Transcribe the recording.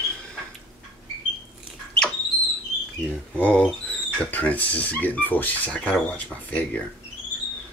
Yeah. Oh, the princess is getting full. She said, I gotta watch my figure.